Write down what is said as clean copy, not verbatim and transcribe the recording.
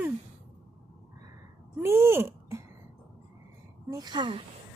นี่ นี่ค่ะ